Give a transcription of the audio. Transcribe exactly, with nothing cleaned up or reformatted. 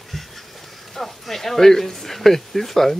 Oh, wait, I don't like this. Wait, he's fine.